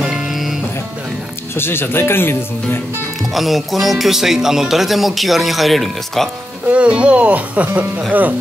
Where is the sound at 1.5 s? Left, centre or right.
Left.